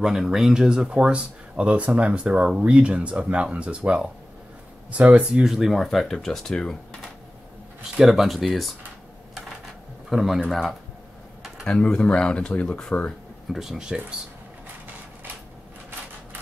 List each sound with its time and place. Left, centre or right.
0.0 s speech: centre
7.9 s speech: centre
10.0 s speech: centre
11.6 s speech: centre
13.5 s speech: centre